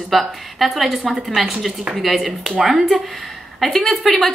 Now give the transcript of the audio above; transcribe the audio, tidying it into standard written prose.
But that's what I just wanted to mention, just to keep you guys informed. I think that's pretty much